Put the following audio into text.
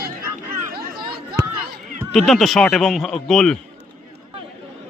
দুর্দান্ত শট এবং গোল।